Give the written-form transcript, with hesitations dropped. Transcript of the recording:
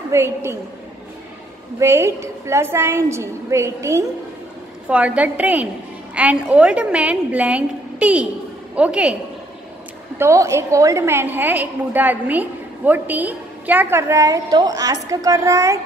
Waiting, wait plus ing, waiting for the train. An old man blank tea. Okay, तो एक old man है, एक बूढ़ा आदमी, वो टी क्या कर रहा है? तो आस्क कर रहा है।